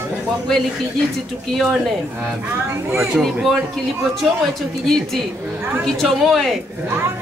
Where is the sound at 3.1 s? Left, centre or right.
Centre.